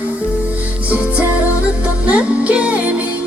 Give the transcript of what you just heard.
실제로는 어떤 느낌이.